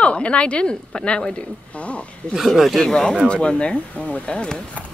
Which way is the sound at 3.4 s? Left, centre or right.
Centre.